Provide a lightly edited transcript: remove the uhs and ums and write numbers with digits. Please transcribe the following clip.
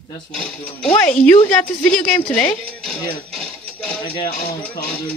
That's what I'm doing. Wait, you got this video game today? Yeah. I got Call of Duty.